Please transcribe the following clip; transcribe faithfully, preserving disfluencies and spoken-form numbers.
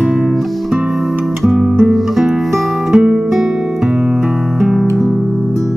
(no speech)